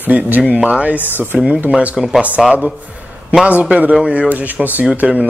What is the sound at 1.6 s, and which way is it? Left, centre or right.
Speech, right.